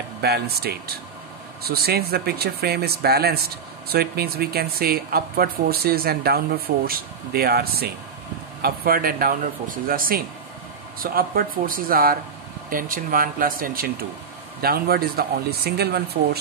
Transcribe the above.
Balanced state. So since the picture frame is balanced, so it means we can say upward forces and downward force, they are same. Upward and downward forces are same. So upward forces are tension 1 plus tension 2. Downward is the only single one force.